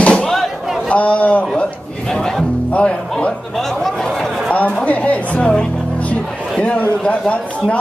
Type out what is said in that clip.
What? What? Oh yeah, what? Okay, hey, so, you know, that's not.